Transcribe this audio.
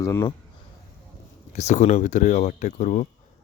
জন্য। কিছুক্ষণের ভিতরে ওভারটেক করব।